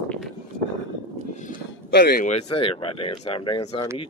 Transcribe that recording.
But anyways, hey everybody, Dan Simon,